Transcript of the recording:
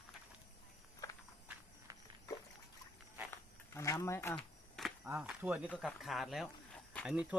เอาน้ำไหมอ่ะ ถ้วยนี้ก็กัดขาดแล้ว อันนี้ถ้วย